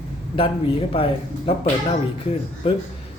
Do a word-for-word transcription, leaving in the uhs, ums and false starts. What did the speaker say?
ดันหวีเข้าไปแล้วเปิดหน้าหวีขึ้นปุ๊บ